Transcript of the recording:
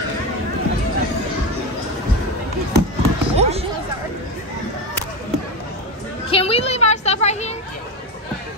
Oh, shit. Can we leave our stuff right here?